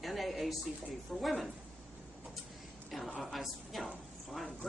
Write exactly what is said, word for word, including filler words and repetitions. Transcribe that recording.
N A A C P for Women. And I, I you know, fine, great.